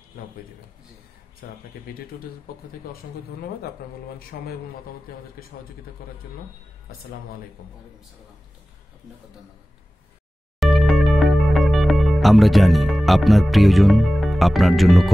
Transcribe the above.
90 দিবেন। জি। স্যার, আপনাকে বিডি টুডের পক্ষ থেকে অসংখ্য ধন্যবাদ আপনার মূল্যবান সময় এবং মতামত দিয়ে আমাদেরকে সহযোগিতা করার জন্য। আসসালামু আলাইকুম। ওয়ালাইকুম সালাম। আপনাকে ধন্যবাদ। আমরা জানি আপনার প্রিয়জন আপনার জন্য।